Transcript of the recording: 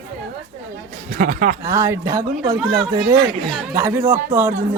হ্যাঁ, ড্রাগন ফল খিলাচ্ছে রে, গাভীর রক্ত হওয়ার জন্য।